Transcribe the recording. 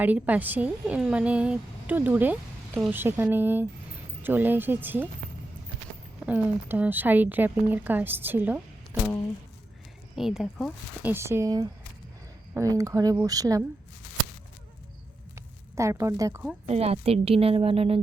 বাড়ির পাশেই, মানে একটু দূরে, তো সেখানে চলে এসেছি। একটা শাড়ি ড্র্যাপিংয়ের কাজ ছিল, তো এই দেখো এসে আমি ঘরে বসলাম। তারপর দেখো রাতের ডিনার বানানোর।